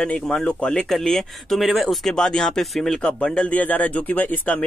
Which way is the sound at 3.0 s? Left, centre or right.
Left.